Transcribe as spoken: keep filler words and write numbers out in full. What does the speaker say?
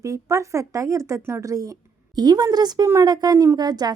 ಪರ್ಫೆಕ್ಟಾಗಿ ಇರ್ತೈತೆ ನೋಡ್ರಿ. ಈ ಒಂದು ರೆಸಿಪಿ ಮಾಡೋಕೆ ನಿಮ್ಗೆ ಜಾಸ್ತಿ.